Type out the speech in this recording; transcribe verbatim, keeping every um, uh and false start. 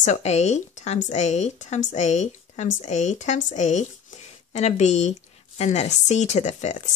So A times A times A times A times A, and a B, and then a C to the fifth.